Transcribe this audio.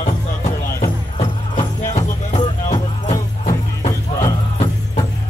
South Carolina. It's Council Member Albert Crow and the Indian Tribe.